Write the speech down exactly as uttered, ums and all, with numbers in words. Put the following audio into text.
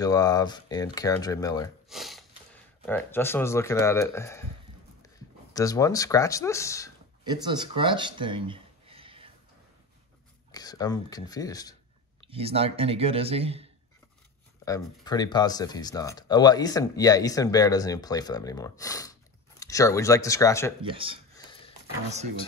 And K'Andre Miller. All right, Justin was looking at it. Does one scratch this? It's a scratch thing. I'm confused. He's not any good, is he? I'm pretty positive he's not. Oh, well, Ethan, yeah, Ethan Bear doesn't even play for them anymore. Sure, would you like to scratch it? Yes. I want to see what.